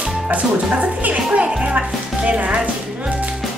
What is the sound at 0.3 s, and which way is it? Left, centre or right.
Speech, right.